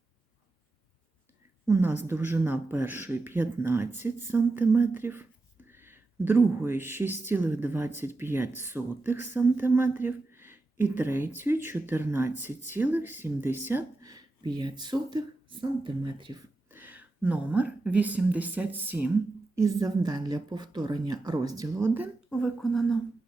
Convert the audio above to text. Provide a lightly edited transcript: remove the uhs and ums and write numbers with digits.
У нас довжина першої 15 см, другої 6,25 см і третьої 14,75 см. Номер 87 із завдань для повторення розділу 1 виконано.